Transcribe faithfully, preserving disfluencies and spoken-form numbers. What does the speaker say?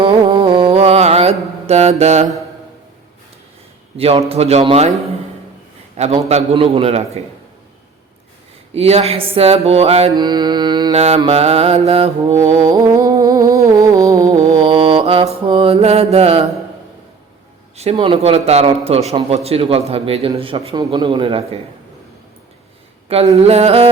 ওয়াআদ্দাদা, যে অর্থ জমায় এবং তা গুনে গুনে রাখে। ইয়াহসাবু আন্না মালাহু আখলাদা, সে মনে করে তার অর্থ সম্পদ চিরকাল থাকবে, এই জন্য সে সবসময় গুনে গুনে রাখে। কাল্লা।